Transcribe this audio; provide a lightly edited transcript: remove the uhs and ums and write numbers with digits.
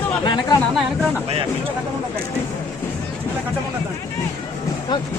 వెనకరానా అన్న, వెనకరానా.